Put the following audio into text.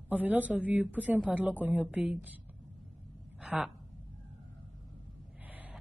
Of a lot of you putting padlock on your page. Ha.